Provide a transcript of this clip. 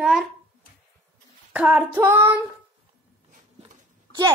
Karton.